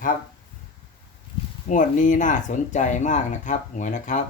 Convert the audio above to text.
ครับ งวดนี้น่าสนใจมากนะครับหวยนะครับ